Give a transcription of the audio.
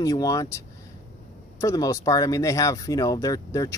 You want for the most part. I mean, they have, you know, their